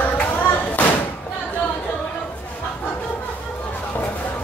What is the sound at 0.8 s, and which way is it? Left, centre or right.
Thump, left.